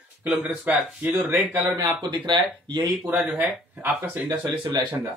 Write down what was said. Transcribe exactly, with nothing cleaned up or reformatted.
kilometre square. ये जो red colour में आपको दिख रहा है यही पूरा जो है आपका Indus valley civilisation था।